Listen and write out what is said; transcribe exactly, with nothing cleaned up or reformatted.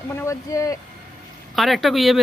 মনে করছে। আর একটা ইয়ে।